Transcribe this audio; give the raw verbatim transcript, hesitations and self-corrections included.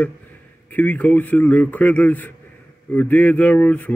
Kitty Coaster, Little Critters, Little Dead Zeros.